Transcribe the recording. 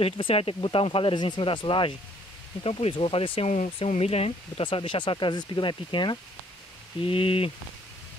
Jeito você vai ter que botar um faleirozinho em cima da silagem. Então por isso, eu vou fazer sem um milho ainda, deixar só aquelas espigas mais pequenas. E